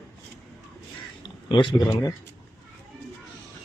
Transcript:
Loud speaker ఉంది.